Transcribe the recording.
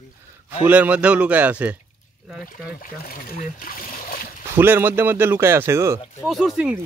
ফুলের মধ্যেও লুকায় আছে, ফুলের মধ্যে মধ্যে লুকায় আছে গো। প্রচুর চিংড়ি।